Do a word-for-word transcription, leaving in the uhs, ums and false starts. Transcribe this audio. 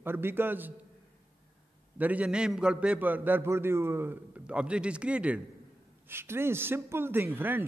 Or because there is a name called paper, therefore the uh, object is created. Strange, simple thing, friends.